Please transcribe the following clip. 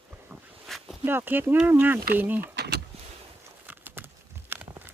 ดอกเห็ดงามงามปีนี้